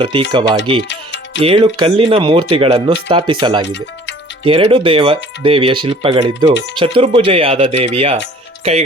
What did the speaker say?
ಪ್ರತೀಕವಾಗಿ 7 ಕಲ್ಲಿನ ಮೂರ್ತಿಗಳನ್ನು ಸ್ಥಾಪಿಸಲಾಗಿದೆ. 2 ದೇವಿಯ ಶಿಲ್ಪಗಳಿದ್ದು ಚತುರ್ಭುಜೆಯಾದ ದೇವಿಯ ಕೈ.